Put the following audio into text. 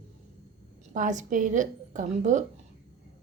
பாசிப்பயிறு, கம்பு.